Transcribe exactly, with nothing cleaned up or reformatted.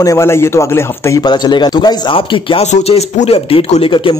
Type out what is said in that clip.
होने वाला है ये तो अगले हफ्ते ही पता चलेगा। तो गाइस आपकी क्या सोच है इस पूरे अपडेट को लेकर के?